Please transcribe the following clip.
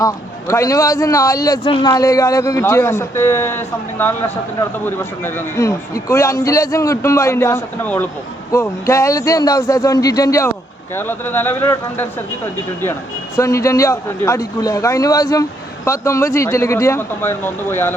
കഴിഞ്ഞ പ്രാവശ്യം 4 ലക്ഷം 4.25 ഒക്കെ കിട്ടിയ. ലക്ഷത്തി സംതിങ്, 4 ലക്ഷത്തിന്റെ അടുത്ത ഭൂരിപക്ഷം ഉണ്ടായിരുന്നു. ഇക്കുറി 5 ലക്ഷം കിട്ടും പറയുന്നുണ്ട്. ലക്ഷത്തിന്റെ മുകളിൽ പോകും. ഓ, കേരളത്തിൽ എന്താ അവസ്ഥ? 20-20 ആവോ? കേരളത്തിലെ നിലവിലെ ട്രെൻഡ് അനുസരിച്ച് 20-20 ആണ്. 20-20 അടിക്കൂലേ? കഴിഞ്ഞ പ്രാവശ്യം 19 സീറ്റല്ലേ കിട്ടിയ? 19 ഒന്ന് പോയി.